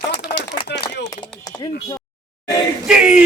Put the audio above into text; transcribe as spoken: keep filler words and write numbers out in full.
যত বড় সন্ত্রাসী হোক।